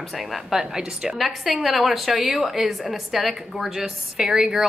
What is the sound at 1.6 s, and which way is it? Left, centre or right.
A woman's voice, centre.